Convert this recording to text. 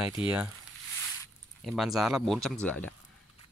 Này thì em bán giá là 450 đấy.